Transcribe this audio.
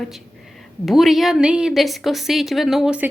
Бур'яни десь косить, виносить.